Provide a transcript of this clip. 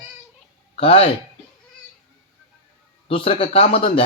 काय दुसरं काय कामधंदे?